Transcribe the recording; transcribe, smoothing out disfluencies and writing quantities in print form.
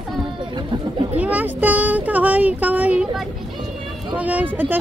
来ました。かわいいかわいい。私。